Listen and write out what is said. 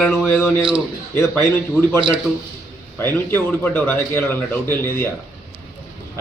నువ్వు ఏదో నేను ఏదో పైనుంచి ఊడిపడ్డట్టు, పైనుంచే ఊడిపడ్డావు రాజకీయాలలో అన్న డౌట్ ఏం లేదు. ఇవాళ.